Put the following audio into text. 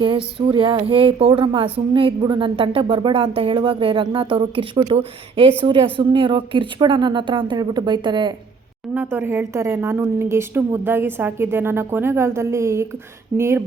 ಸೂರ್ಯ, ಹೇ ಪೌಡ್ರಮ್ಮ, ಸುಮ್ಮನೆ ಇದ್ಬಿಡು, ನನ್ನ ತಂಟೆಗೆ ಬರಬೇಡ ಅಂತ ಹೇಳುವಾಗಲೇ ರಂಗನಾಥ್ ಅವರು ಕಿರ್ಚ್ಬಿಟ್ಟು, ಏ ಸೂರ್ಯ, ಸುಮ್ಮನೆ ಇರೋ, ಕಿರ್ಚ್ಬೇಡ ನನ್ನ ಹತ್ರ ಅಂತ ಹೇಳ್ಬಿಟ್ಟು ಬೈತಾರೆ. ರಂಗನಾಥ್ ಅವ್ರು ಹೇಳ್ತಾರೆ, ನಾನು ನಿನಗೆ ಎಷ್ಟು ಮುದ್ದಾಗಿ ಸಾಕಿದ್ದೆ, ನನ್ನ ಕೊನೆಗಾಲದಲ್ಲಿ ನೀರು.